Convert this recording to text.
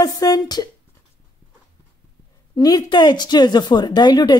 நீர்த்த H2SO4, dilute.